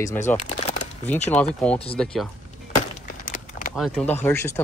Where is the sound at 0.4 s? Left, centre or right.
Centre.